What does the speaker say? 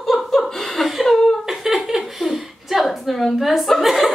Tell it to the wrong person.